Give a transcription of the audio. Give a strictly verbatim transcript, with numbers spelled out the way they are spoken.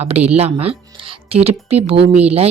அப்படி இல்லாமல் திருப்பி பூமியில்.